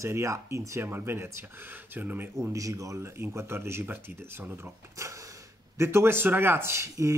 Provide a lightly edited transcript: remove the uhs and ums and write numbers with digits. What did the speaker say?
Serie A insieme al Venezia. Secondo me 11 gol in 14 partite sono troppi. Detto questo, ragazzi,